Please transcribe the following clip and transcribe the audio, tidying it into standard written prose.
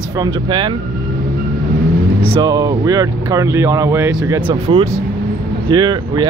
From Japan. So we are currently on our way to get some food. Here we